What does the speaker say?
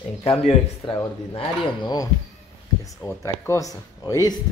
En cambio, extraordinario no, es otra cosa, ¿oíste?